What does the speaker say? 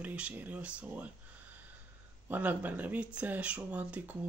Töréséről szól. Vannak benne vicces, romantikus,